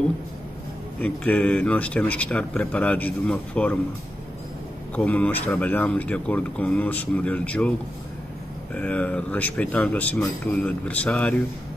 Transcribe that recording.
Em que nós temos que estar preparados de uma forma como nós trabalhamos, de acordo com o nosso modelo de jogo, respeitando acima de tudo o adversário.